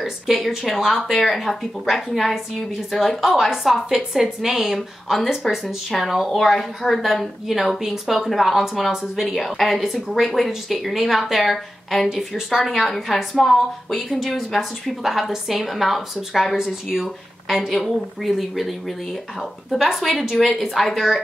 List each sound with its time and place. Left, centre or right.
0.0 s a woman's voice: centre
7.4 s a woman's voice: centre
8.1 s a woman's voice: centre
19.7 s a woman's voice: centre